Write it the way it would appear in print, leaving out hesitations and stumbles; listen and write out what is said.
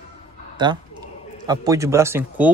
Tá? Apoio de braço em couro.